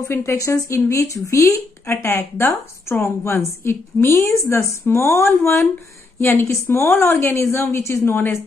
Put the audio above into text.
Of interactions in which weak attack the strong ones. It means the small one, यानी कि small organism which is known as